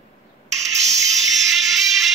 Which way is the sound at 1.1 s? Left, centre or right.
Centre.